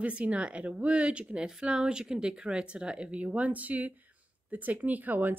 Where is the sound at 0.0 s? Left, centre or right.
Centre.